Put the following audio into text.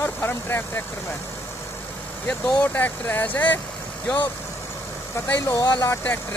और farm track tractor में। ये दो ट्रैक्टर ऐसे जो कतई लोहा लाट ट्रैक्टर।